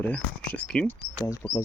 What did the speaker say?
Wszystkim. Teraz pokazuję.